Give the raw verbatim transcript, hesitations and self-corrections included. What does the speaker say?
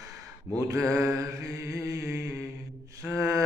Bu deri.